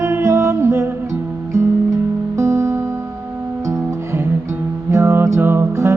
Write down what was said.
흘렸네. 헤어져.